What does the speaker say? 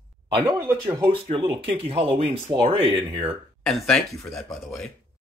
I know I let you host your little kinky Halloween soiree in here. And thank you for that, by the way.